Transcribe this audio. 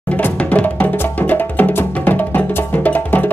(no speech)